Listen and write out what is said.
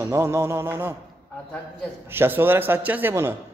No, no, no, no, no. Aa, takmayacağız mı? Şasi olarak satacağız ya bunu.